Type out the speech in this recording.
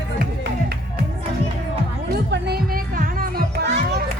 முழு பண்ணையுமே காணாமப்பா.